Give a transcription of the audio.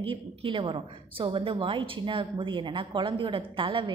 கீழே வரும். ஸோ வந்து வாய் சின்னதாக இருக்கும்போது என்னென்னா குழந்தையோட தலை.